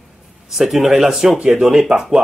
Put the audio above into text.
C'est une relation qui est donnée par quoi?